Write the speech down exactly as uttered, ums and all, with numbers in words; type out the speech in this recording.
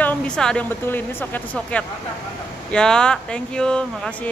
Om bisa ada yang betulin, ini soket to soket. Ya, thank you, makasih.